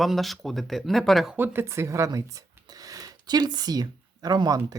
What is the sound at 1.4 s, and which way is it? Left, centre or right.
Speech, right.